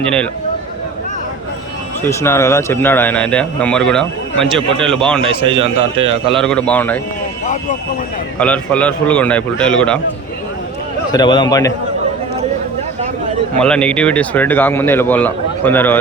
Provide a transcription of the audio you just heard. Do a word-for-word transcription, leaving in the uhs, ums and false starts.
ఆంజనేయులు. చూసినారు కదా, చెప్పినాడు ఆయన అయితే నంబర్ కూడా. మంచి పొట్టేలు బాగున్నాయి, సైజు అంతా అంటే కలర్ కూడా బాగున్నాయి, కలర్ కలర్ఫుల్గా ఉన్నాయి పొట్టేలు కూడా. సరే, పోదాం పండి. మళ్ళీ నెగిటివిటీ స్ప్రెడ్ కాకముందే వెళ్ళిపోవాలా కొందరు.